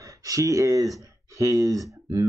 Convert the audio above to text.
She is his